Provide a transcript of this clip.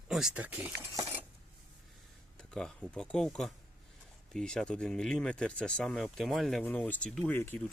Ось такий. Така упаковка. 51 мм. Це саме оптимальне, воно ось ці дуги, які йдуть.